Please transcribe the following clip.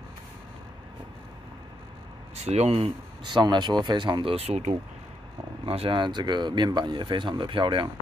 使用上来说非常的速度。那现在这个面板也非常的漂亮。